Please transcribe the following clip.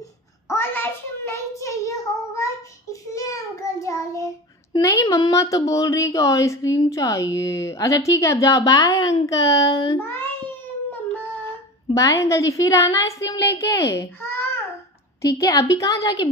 और आइसक्रीम नहीं चाहिए होगा इसलिए अंकल जा रहे। नहीं, मम्मा तो बोल रही है कि आइसक्रीम चाहिए। अच्छा ठीक है, अब जाओ, bye uncle. Bye मम्मा। बाय अंकल जी, फिर आना आइसक्रीम लेके। हाँ। ठीक है, अभी कहाँ जाके?